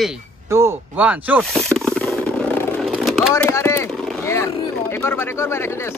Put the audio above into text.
3 2 1 shoot। अरे अरे ये एक और बार, एक और बार।